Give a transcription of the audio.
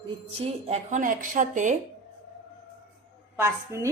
দিচ্ছি। এখন একসাথে 5 মিনিট।